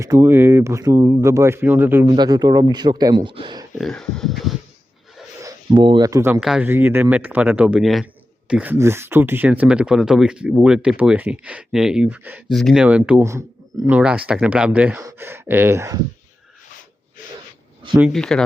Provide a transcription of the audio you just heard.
Tu po prostu zdobywać pieniądze, to już bym zaczął to robić rok temu. Bo ja tu znam każdy jeden metr kwadratowy, nie? Tych ze 100 tysięcy metrów kwadratowych w ogóle tej powierzchni, nie? I zginęłem tu, no raz tak naprawdę. No i kilka razy.